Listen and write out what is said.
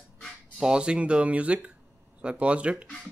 Pausing the music. So I paused it.